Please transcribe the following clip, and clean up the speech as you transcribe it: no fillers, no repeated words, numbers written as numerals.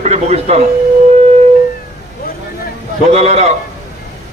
ముగిస్తాను. సోదరులారా.